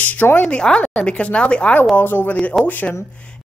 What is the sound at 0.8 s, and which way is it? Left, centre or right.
Speech, left.